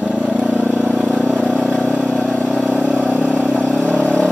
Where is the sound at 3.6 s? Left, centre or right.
Centre.